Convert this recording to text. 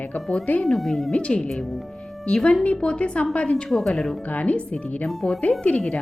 లేకపోతే నువ్వేమీ చేయలేవు. ఇవన్నీ పోతే సంపాదించుకోగలరు, కానీ శరీరం పోతే తిరిగి.